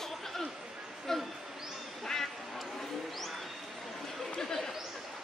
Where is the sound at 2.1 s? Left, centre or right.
Centre.